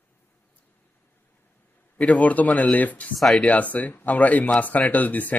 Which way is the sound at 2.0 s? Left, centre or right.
Centre.